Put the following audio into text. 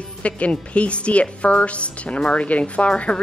Thick and pasty at first, and I'm already getting flour everywhere.